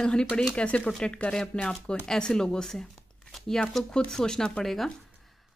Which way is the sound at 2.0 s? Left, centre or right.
Centre.